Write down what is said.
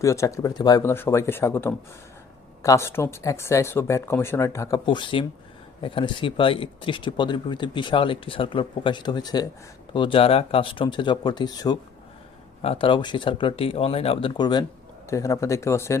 প্রিয় চাকরি প্রার্থী ভাই বোনেরা, সবাইকে স্বাগতম। কাস্টমস, এক্সাইজ ও ভ্যাট কমিশনার ঢাকা পশ্চিম, এখানে সিপাই 31টি পদের বিপরীতে বিশাল একটি সার্কুলার প্রকাশিত হয়েছে। তো যারা কাস্টমসে জব করতে ইচ্ছুক, তারা অবশ্যই সার্কুলারটি অনলাইনে আবেদন করবেন। তো এখানে আপনারা দেখতে পাচ্ছেন।